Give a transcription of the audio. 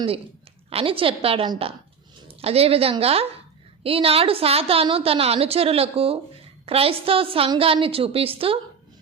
అని చెప్పాడంట. అదేవిధంగా ఈనాడు సాతాను తన అనుచరులకు క్రైస్తవ సంఘాన్ని చూపిస్తూ.